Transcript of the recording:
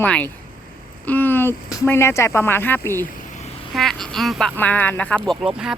ใหม่ ไม่แน่ใจประมาณ 5 ปี ประมาณนะคะ บวกลบ 5